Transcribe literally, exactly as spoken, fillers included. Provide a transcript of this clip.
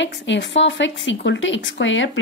X f of x equal to x square.